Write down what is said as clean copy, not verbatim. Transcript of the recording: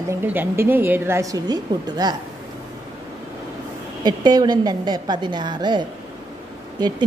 അല്ലെങ്കിൽ 2നെ 7 പ്രാവശ്യം എഴുതി കൂട്ടുക. 8 ഗുണം 2 16. 8.